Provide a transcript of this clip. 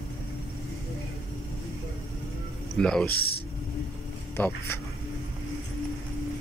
Blouse, top.